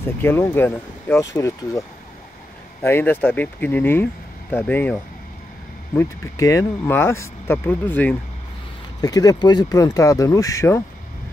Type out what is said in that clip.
Isso aqui é longana. E olha os frutos, ó. Ainda está bem pequenininho, tá bem, ó. Muito pequeno, mas está produzindo. Isso aqui depois de plantada no chão,